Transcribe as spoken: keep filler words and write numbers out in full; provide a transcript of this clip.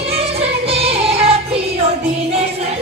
Day, happy ordination.